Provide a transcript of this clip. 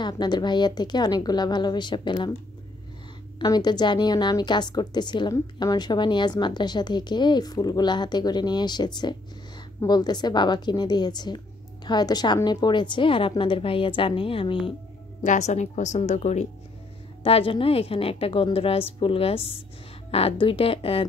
আপনাদের ভাইয়ার থেকে অনেকগুলা ভালোবাসা পেলাম। আমি তো জানিও না, আমি কাজ করতেছিলাম, এমন সময় নিয়াজ মাদ্রাসা থেকে এই ফুলগুলা হাতে করে নিয়ে এসেছে, বলতেছে বাবা কিনে দিয়েছে, হয়তো সামনে পড়েছে। আর আপনাদের ভাইয়া জানে আমি গাছ অনেক পছন্দ করি, তার জন্য এখানে একটা গন্ধরাজ ফুল গাছ আর দুইটা।